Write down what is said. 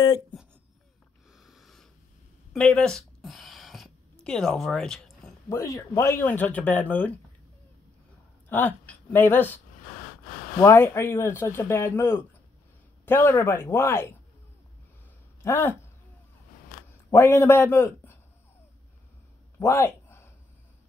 Mavis, get over it. Why are you in such a bad mood? Huh? Mavis? Why are you in such a bad mood? Tell everybody, why? Huh? Why are you in a bad mood? Why?